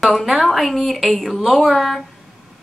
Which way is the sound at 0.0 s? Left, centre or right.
Centre.